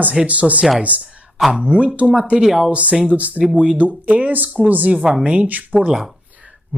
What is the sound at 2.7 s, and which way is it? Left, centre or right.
Speech, right.